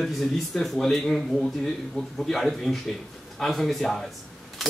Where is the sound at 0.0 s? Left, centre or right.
Centre.